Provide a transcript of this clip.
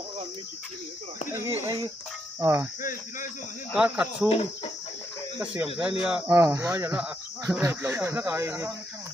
Kar khat chhung ka siam ve ania. Ruai ala a lo deuh hlek a hei hi.